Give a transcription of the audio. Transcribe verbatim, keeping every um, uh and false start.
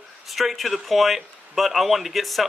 Straight to the point, but I wanted to get something.